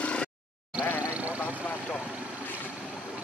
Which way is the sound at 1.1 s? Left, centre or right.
Right.